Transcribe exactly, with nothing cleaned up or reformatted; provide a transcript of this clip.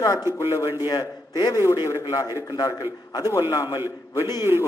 சீராக்கிக் கொள்ள வேண்டிய தேவையுடையவர்களாக இருக்கின்றார்கள். அதுவல்லாமல் வெளியில்.